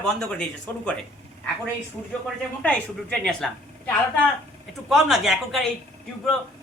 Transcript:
বন্ধ করে দিয়েছে সরু করে। এখন এই সূর্য করেছে মোটা, এই সূর্যটা নিয়ে আসলাম। এটা আলোটা একটু কম লাগে এখনকার এই টিউবগুলো।